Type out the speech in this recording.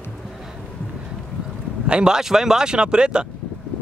Aí embaixo, vai embaixo, na preta.